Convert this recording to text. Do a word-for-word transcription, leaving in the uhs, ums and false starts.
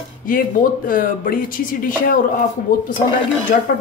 ये एक बहुत बड़ी अच्छी सी डिश है और आपको बहुत पसंद आएगी और झटपट।